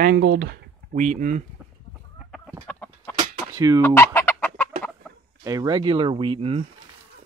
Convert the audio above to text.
Angled Wheaten to a regular Wheaten.